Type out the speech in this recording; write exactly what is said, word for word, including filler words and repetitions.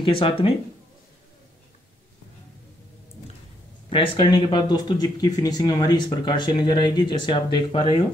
के साथ में। प्रेस करने के बाद दोस्तों जिप की फिनिशिंग हमारी इस प्रकार से नजर आएगी, जैसे आप देख पा रहे हो।